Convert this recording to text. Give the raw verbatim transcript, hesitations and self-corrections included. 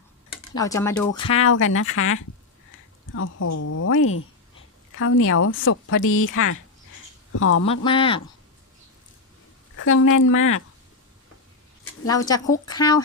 เราจะมาดูข้าวกันนะคะ โอ้โห ข้าวเหนียวสุกพอดีค่ะ หอมมากๆ เครื่องแน่นมาก เราจะคลุกข้าว